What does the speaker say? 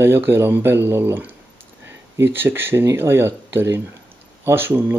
Jokelan pellolla. Itsekseni ajattelin: asunnot.